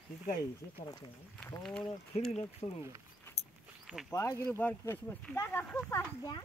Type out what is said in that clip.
तिथं काय हे करायचं आहे, थोडं फिरीलं सोडून घ्या. मग पाय गेली बारकी कशी बसते. काका खूप फास्ट द्या.